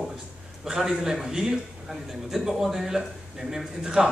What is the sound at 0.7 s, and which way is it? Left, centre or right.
Speech, centre.